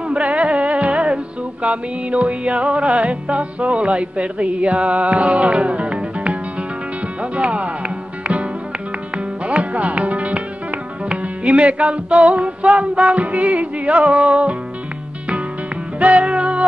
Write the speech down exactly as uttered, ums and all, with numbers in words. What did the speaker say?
Hombre en su camino y ahora está sola y perdida. Y me cantó un fandanguillo del